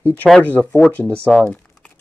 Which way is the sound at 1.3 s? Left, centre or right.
Centre.